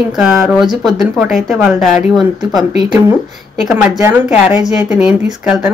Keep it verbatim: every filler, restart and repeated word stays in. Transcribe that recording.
ఇంకా రోజు పొద్దున పూట అయితే వాళ్ళ డాడీ వంతు పంపించటము. ఇక మధ్యాహ్నం క్యారేజీ అయితే నేను తీసుకెళ్తాను.